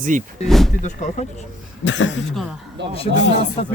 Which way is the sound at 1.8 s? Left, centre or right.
Left.